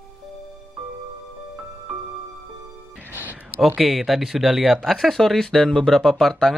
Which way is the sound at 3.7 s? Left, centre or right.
Centre.